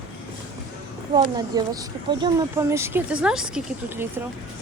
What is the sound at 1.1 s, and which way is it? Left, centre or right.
Speech, centre.